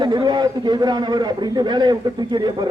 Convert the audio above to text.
நிர்வாகத்துக்கு எதிரானவர் அப்படின்னு வேலையை விட்டு தூக்கி எறியப்படுறார்.